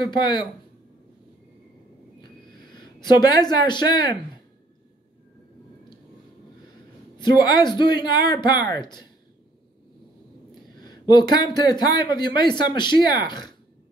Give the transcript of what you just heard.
B'Poel. So Be'ez Hashem, through us doing our part, we'll come to the time of Yemei HaMashiach.